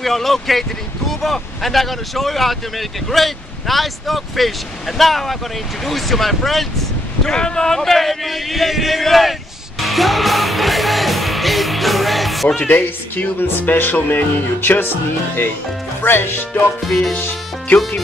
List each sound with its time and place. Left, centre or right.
0.0 s speech: centre
7.2 s a sound: centre
12.6 s speech: left
16.8 s speech: centre